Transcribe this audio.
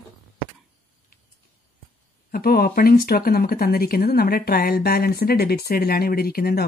അപ്പോൾ opening stock നമുക്ക് തന്നിരിക്കുന്നത് നമ്മുടെ ട്രയൽ ബാലൻസിന്റെ ഡെബിറ്റ് സൈഡിലാണ് ഇവിടെ ഇരിക്കുന്നുണ്ട്.